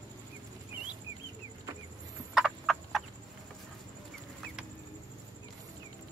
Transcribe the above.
(no speech)